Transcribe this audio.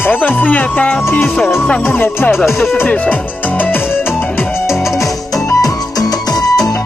头份4月8第一首上公投票的就是这首。